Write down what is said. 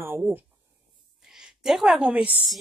Anwo. Te kwè gon mesye.